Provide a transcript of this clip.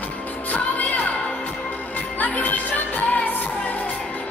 Call me up like you was your best friend.